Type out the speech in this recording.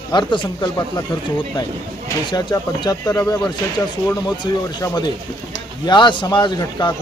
अर्थसंकल्पातला खर्च होत नाही. देशाच्या 75व्या वर्षाच्या सुवर्ण महोत्सवी वर्षामध्ये या समाज घटकाकडे.